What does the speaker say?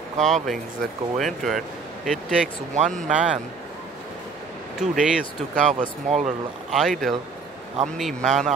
Carvings that go into it. It takes one man 2 days to carve a small little idol. How many man